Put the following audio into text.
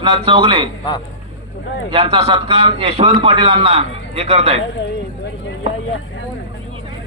चौगले यांचा सत्कार यशवंत पाटील यांना हे करत आहेत.